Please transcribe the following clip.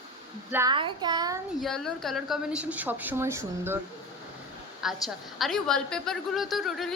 Black and ইয়েলোর colour combination সবসময় সুন্দর। আচ্ছা, আর এই ওয়ালপেপারগুলো তো টোটালি।